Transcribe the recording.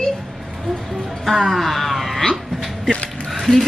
Ah. Li.